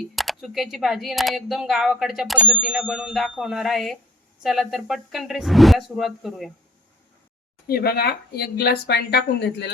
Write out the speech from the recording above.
चुक्याची भाजी ना एकदम गावाकडच्या पद्धतीने बनवून दाखवणार आहे. चला तर पटकन रेसिपीला सुरुवात करूया. हे बघा, एक ग्लास पाणी टाकून घेतलेलं.